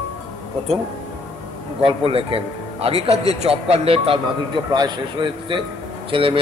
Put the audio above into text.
প্রথম গল্প লেখেন। আগেকার যে চপ কাটলেট তার মাধুর্য প্রায় শেষ হয়েছে, ছেলে মেয়ে।